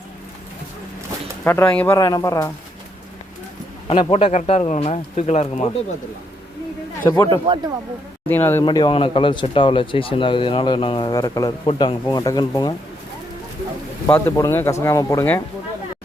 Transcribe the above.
காட்டுறா, இங்கே பாடுறா, என்ன பாடுறா. அண்ணா, போட்டால் கரெக்டாக இருக்கணும்ண்ணா, தூக்கலாக இருக்குமா? சரி, போட்டு. போட்டு வா, போ. பார்த்தீங்கன்னா அதுக்கு முன்னாடி வாங்கின கலர் செட் ஆகலை, சைஸ் ஆகுது. அதனால நாங்கள் வேறு கலர் போட்டாங்க. போங்க, டக்குன்னு போங்க. பார்த்து போடுங்க, கசங்காமல் போடுங்க.